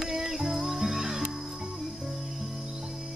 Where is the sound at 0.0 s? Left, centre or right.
Centre.